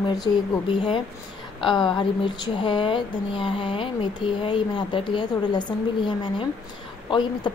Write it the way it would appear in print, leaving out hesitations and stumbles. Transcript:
मिर्च, ये गोभी है, हरी मिर्च है, धनिया है, मेथी है, ये मैंने अदरक लिया है, थोड़े लहसुन भी लिए हैं मैंने। और ये मैं।